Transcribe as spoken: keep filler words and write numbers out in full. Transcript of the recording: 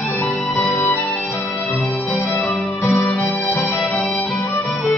(no speech)